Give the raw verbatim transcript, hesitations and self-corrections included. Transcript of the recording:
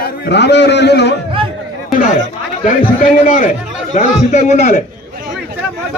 రాబోయే రోజుల్లో ఉండాలి, దానికి సిద్ధంగా ఉండాలి, దానికి సిద్ధంగా ఉండాలి.